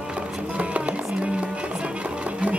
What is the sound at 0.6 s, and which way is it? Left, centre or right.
Music, right.